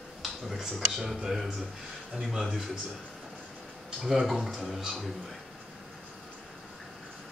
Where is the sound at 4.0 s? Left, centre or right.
Centre.